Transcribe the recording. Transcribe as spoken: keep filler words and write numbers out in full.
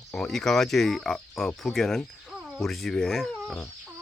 어, 이 강아지의 아, 어, 부계는 우리 집에 어,